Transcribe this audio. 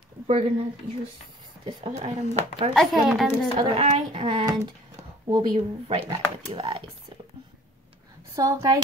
We're gonna use this other item, but first let me do this other eye, and we'll be right back with you guys. So guys,